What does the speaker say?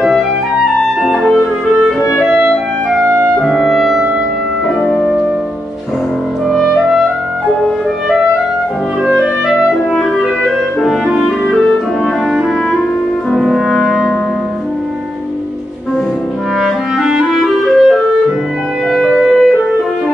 (no speech)